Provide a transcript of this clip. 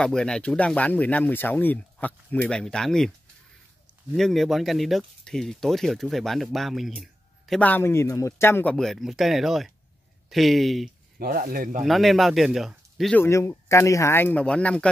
Quả bưởi này chú đang bán 15, 16 nghìn hoặc 17, 18 nghìn. Nhưng nếu bón Kani Đức thì tối thiểu chú phải bán được 30 nghìn. Thế 30 nghìn mà 100 quả bưởi một cây này thôi thì nó đã lên bao nó lên bao tiền rồi. Ví dụ như Cani Hà Anh mà bón 5 cân.